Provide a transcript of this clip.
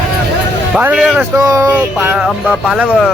Finally રસ્તો પાલક.